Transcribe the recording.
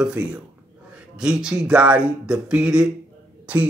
The field. Geechi Gotti defeated T.